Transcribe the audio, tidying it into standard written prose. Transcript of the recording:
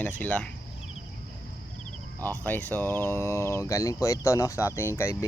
Na sila. Okay, so galing po ito, no, sa ating kaibigan.